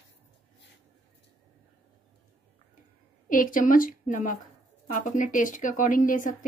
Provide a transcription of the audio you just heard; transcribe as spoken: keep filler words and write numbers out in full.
एक चम्मच नमक, आप अपने टेस्ट के अकॉर्डिंग ले सकते।